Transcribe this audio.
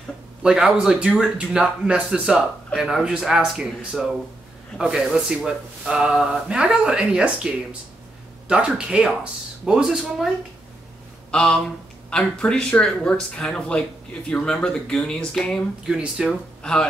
Like, I was like, dude, do not mess this up. And I was just asking, so... Okay, let's see what... Man, I got a lot of NES games. Dr. Chaos. What was this one like? I'm pretty sure it works kind of like, if you remember the Goonies game. Goonies 2? How it